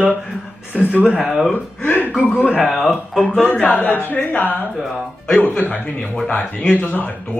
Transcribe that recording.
说叔叔好，姑姑好，红包真的假的？缺牙？对啊。而且我最讨厌去年货大街，因为就是很多。